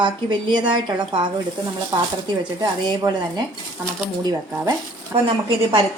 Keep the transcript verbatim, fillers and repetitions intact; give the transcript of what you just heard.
ബാക്കി വലിയതായിട്ടുള്ള ഭാഗം എടുത്ത് നമ്മൾ പാത്രത്തിൽ വെച്ചിട്ട് അതേപോലെ തന്നെ നമുക്ക് മൂടി വെക്കാവേ. അപ്പോൾ നമുക്കിത് പരത്താൻ.